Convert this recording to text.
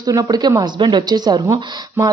చూస్తున్నప్పటికే మా హస్బెండ్ వచ్చేసారు. మా